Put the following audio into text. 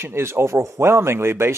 Is overwhelmingly based.